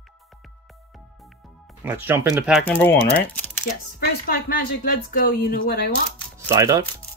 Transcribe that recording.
Let's jump into pack number 1, right? Yes. First pack magic, let's go. You know what I want? Psyduck.